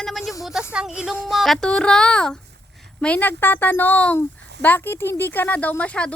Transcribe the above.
Naman yung butas ng ilong mo. Katuro, may nagtatanong, bakit hindi ka na daw masyado